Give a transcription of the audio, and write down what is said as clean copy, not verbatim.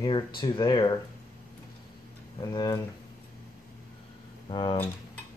Here to there, and then